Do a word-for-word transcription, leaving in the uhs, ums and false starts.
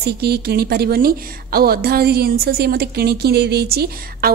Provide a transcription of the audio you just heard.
ଆସିକି କିଣିପାରିବନି। ଆଉ ଅଧା ଅଧି ଜିନିଷ ସିଏ ମୋତେ କିଣିକି ଦେଇଦେଇଛି। ଆଉ।